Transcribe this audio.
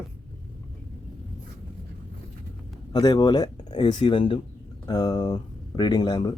അതേപോലെ AC വെൻറ്റും reading lamp.